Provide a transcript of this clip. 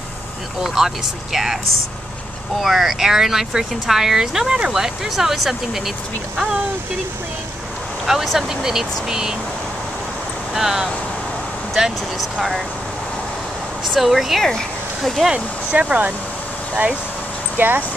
Well, obviously gas. Or air in my freaking tires. No matter what, there's always something that needs to be, oh, getting clean. Always something that needs to be done to this car. So we're here again, Chevron, guys. Gas.